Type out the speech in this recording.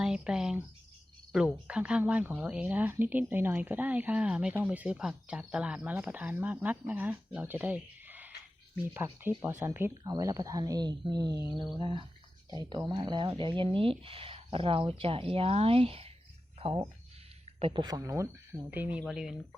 ในแปลง ปลูกข้างๆบ้านของเราเองนะนิดๆหน่อยๆก็ได้ค่ะ ไม่ต้องไปซื้อผักจากตลาดมารับประทานมากนักนะคะ เราจะได้ มีผักที่ปลอดสารพิษเอาไว้รับประทานเองนี่ดูนะคะใจโตมากแล้ว เดี๋ยวเย็นนี้ เราจะย้าย เขา ไปปลูกฝั่งนู้นหนูที่มีบริเวณ